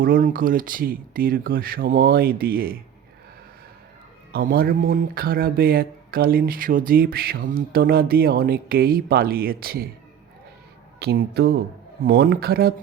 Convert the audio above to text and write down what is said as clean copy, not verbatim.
পূরণ করেছি দীর্ঘ সময় দিয়ে। আমার মন খারাপে এককালীন সজীব সান্ত্বনা দিয়ে অনেকেই পালিয়েছে, কিন্তু মন খারাপ।